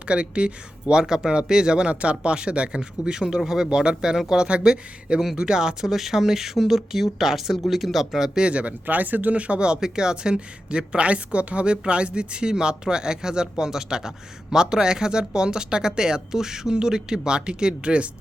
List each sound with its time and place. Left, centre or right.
0.0 s speech: right; by 8.3 s centre
8.4 s speech: right
8.9 s speech: right
9.3 s speech: right